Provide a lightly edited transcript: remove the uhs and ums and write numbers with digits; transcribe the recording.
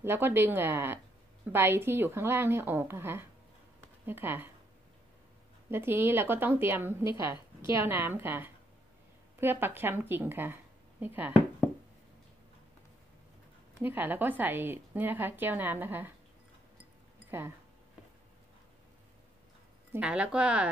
แล้วก็ดึง ใบที่อยู่ข้างล่างนี่ออกนะคะ นี่ค่ะ แล้วทีนี้เราก็ต้องเตรียมนี่ค่ะแก้วน้ำค่ะ เพื่อปักชำกิ่งค่ะนี่ค่ะ นี่ค่ะแล้วก็ใส่นี่นะคะแก้วน้ำนะคะ ค่ะ นี่ค่ะแล้วก็